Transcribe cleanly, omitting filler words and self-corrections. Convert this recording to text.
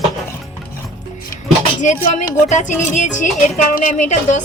যেহেতু আমি গোটা চিনি দিয়েছি, এর কারণে আমি এটা 10